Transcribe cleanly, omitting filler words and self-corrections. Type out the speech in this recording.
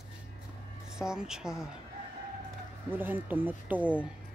Sang tha bulah hian tomato.